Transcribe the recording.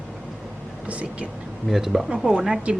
Besiket. Mer jättebra. โอ้โห น่ากิน.